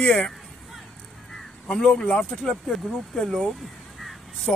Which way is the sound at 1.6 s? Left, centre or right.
Left.